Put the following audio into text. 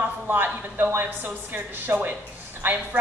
Awful lot, even though I am so scared to show it. I am